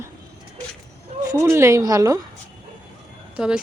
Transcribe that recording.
ফুল নেই ভালো, তবে।